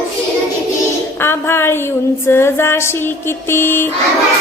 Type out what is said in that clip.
आभाळी उंच जाशील किती.